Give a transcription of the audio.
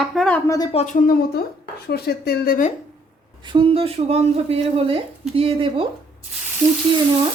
আপনারা আপনাদের পছন্দ মতো সর্ষের তেল দেবেন। সুন্দর সুগন্ধ বের হলে দিয়ে দেব কুচিয়ে নেওয়া।